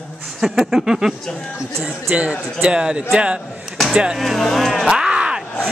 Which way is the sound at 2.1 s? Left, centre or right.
Right.